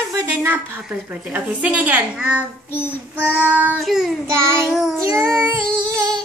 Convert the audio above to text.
Birthday, not Papa's birthday. Okay, sing again. Happy birthday to you.